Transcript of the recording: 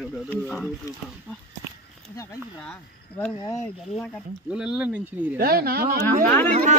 பாருங்க, இதெல்லாம் இவ்வளோ எல்லாம் நினைச்சுக்கிறீங்க.